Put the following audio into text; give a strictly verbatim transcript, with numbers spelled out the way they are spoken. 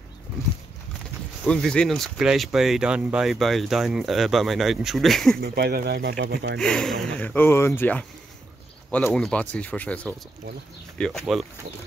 Und wir sehen uns gleich bei dann bei bei dein äh, bei meiner alten Schule. Und ja. Wallah, ohne Bart sehe ich voll scheiße aus. Wallah. Ja, wallah.